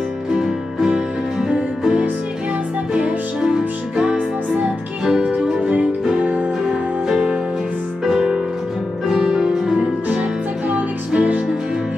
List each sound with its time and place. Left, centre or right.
0.4 s music: centre; by 3.4 s right
3.4 s music: centre
6.2 s music: right
8.0 s music: centre
9.2 s music: right
10.7 s music: right